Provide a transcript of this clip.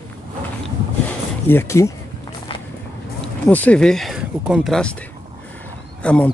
E aqui você vê o contraste. A montanha.